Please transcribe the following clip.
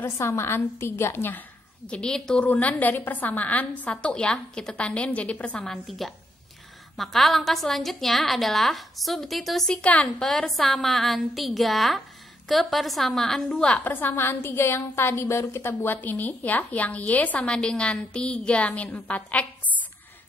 Persamaan 3-nya. Jadi turunan dari persamaan 1 ya, kita tandain jadi persamaan 3. Maka langkah selanjutnya adalah substitusikan persamaan 3 ke persamaan 2. Persamaan 3 yang tadi baru kita buat ini ya, yang Y sama dengan 3 min 4X.